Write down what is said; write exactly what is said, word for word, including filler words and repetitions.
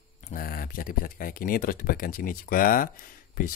Nah, bisa dipencet kayak gini, terus di bagian sini juga bisa.